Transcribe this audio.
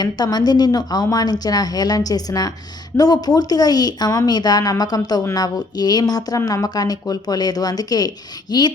ఎంతమంది నిన్ను అవమానించినా, హేళన చేసినా నువ్వు పూర్తిగా ఈ అమ్మ మీద నమ్మకంతో ఉన్నావు. ఏ మాత్రం నమ్మకాన్ని కోల్పోలేదు. అందుకే ఈ